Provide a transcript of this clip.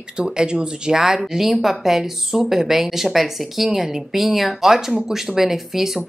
É de uso diário, limpa a pele super bem, deixa a pele sequinha, limpinha, ótimo custo-benefício, um